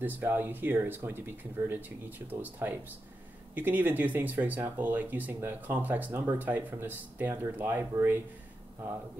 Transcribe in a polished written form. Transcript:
This value here is going to be converted to each of those types. You can even do things, for example, like using the complex number type from the standard library.